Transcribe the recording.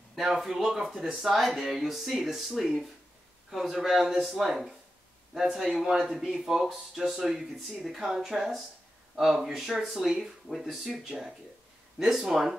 Now if you look off to the side there, you'll see the sleeve comes around this length. That's how you want it to be, folks, just so you can see the contrast of your shirt sleeve with the suit jacket. This one